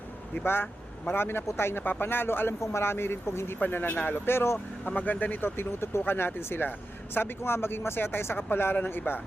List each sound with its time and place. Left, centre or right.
0.4 s speech: left
1.8 s speech: left
3.6 s speech: left
4.3 s speech: left
4.9 s speech: left